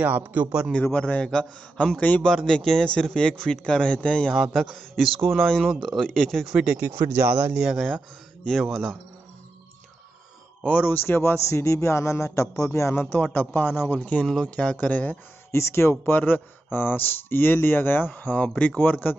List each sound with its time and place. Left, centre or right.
0.0 s speech: right
0.9 s speech: centre
6.4 s speech: centre
6.8 s speech: right
7.5 s speech: centre
8.5 s speech: centre
10.6 s a man's voice: centre
13.0 s speech: centre
15.5 s speech: left